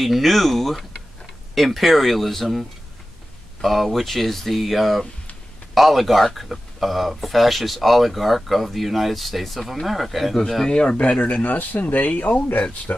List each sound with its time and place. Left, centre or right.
0.0 s speech: centre
3.6 s speech: centre
10.7 s speech: left
11.1 s speech: left
12.1 s speech: left